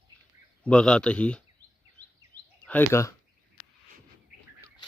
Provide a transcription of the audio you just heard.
बघा आता ही आहे का?